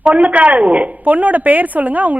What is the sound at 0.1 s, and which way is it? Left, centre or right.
A woman's voice, right.